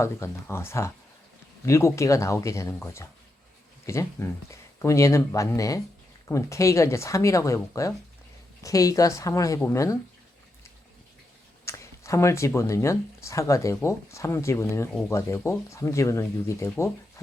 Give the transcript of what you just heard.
어디 갔나? 아, 4. 7개가 나오게 되는 거죠. 그지? 그러면 얘는 맞네. 그러면 K가 이제 3이라고 해볼까요? K가 3을 해보면 3을 집어넣으면 4가 되고 3 집어넣으면 5가 되고 3 집어넣으면 6이 되고.